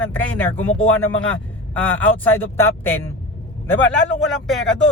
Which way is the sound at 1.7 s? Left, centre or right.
Centre.